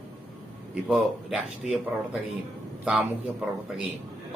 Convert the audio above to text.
ഇപ്പോ രാഷ്ട്രീയ പ്രവർത്തകയും സാമൂഹ്യ പ്രവർത്തകയും.